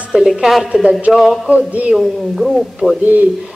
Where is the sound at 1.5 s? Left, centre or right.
Right.